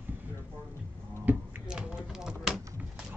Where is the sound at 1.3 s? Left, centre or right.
Right.